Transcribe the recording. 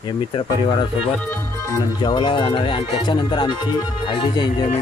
हे मित्रपरिवारासोबत जेवायला जाणार आहे आणि त्याच्यानंतर आमची हळदीचे एन्जॉयमेंट.